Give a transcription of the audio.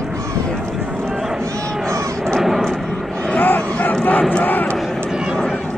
John, you got a block, John!